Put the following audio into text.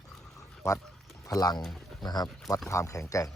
วัดพลังนะครับ วัดความแข็งแกร่ง